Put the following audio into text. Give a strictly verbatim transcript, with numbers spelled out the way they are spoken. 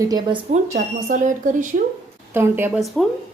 Table spoon chaat મસાલો add કરીશું. ત્રણ ટેબલ સ્પૂન.